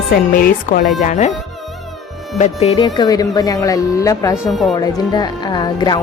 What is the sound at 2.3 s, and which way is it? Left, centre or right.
A woman's voice, left.